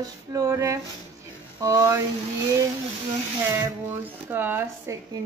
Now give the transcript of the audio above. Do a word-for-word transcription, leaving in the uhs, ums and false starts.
Floor है और ये जो है वो उसका सेकंड।